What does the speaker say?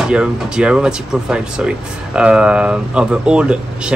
the aromatic profile, sorry, of the old